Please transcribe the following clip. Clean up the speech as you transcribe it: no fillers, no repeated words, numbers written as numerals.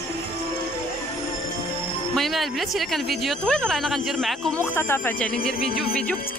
المهم البنات الا كان فيديو طويل راه أنا غندير معكم مقتطفات، يعني ندير فيديو فيديو.